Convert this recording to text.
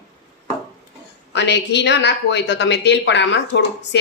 અને ઘી ન નાખવું હોય તો તમે તેલ પણ આમાં થોડુંક.